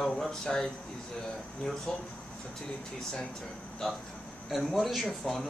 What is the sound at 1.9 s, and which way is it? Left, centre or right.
Speech, centre.